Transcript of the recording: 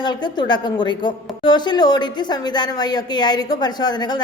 തുടക്കം കുറിക്കും. Social audit സംവിധാനം വഴിയൊക്കെയായിരിക്കും പരിശോധനകൾ.